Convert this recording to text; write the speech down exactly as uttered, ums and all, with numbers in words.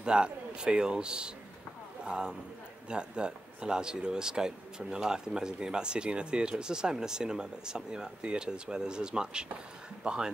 That feels, um, that, that allows you to escape from your life. The amazing thing about sitting in a theatre, it's the same in a cinema, but something about theatres where there's as much behind.